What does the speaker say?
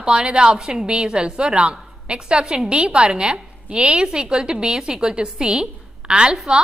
அப்போ the option B is also wrong. Next option D பாருங்க. A is equal to B is equal to C, alpha.